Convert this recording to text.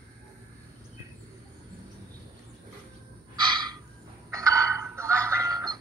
(no speech)